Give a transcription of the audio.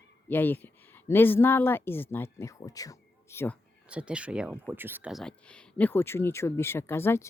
Я їх не знала і знати не хочу. Все, це те, що я вам хочу сказати. Не хочу нічого більше казати.